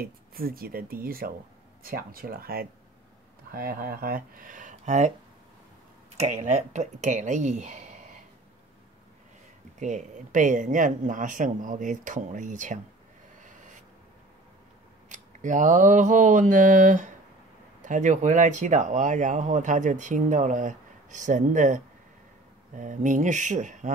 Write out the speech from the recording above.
自己的敌手抢去了，还给被人家拿圣矛给捅了一枪。然后呢，他就回来祈祷啊，然后他就听到了神的明示啊。